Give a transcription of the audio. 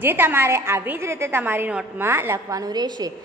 જે તમારે આવી જ રીતે તમારી નોટમાં લખવાનું રહેશે.